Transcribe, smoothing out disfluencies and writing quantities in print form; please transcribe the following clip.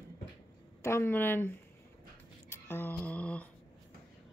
Tämmönen.